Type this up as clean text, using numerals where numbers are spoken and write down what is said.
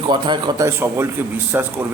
কথায় কথায় সকলকে বিশ্বাস করবে।